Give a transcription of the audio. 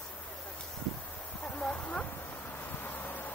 Mach mal.